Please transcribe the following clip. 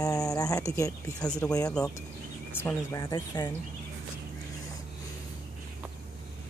I had to get because of the way it looked. This one is rather thin.